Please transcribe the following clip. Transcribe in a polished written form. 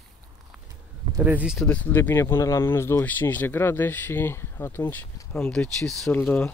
Rezistă destul de bine până la minus 25 de grade și atunci am decis să-l